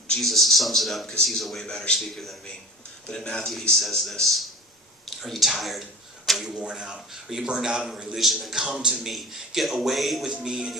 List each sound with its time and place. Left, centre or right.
0.2 s a man's voice: centre
3.3 s a man's voice: centre
6.5 s a man's voice: centre
10.3 s speech: centre